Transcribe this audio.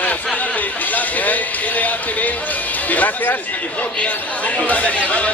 Gracias.